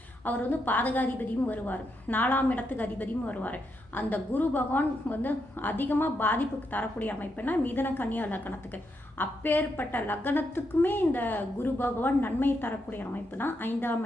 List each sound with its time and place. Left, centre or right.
0.3 s a woman's voice: left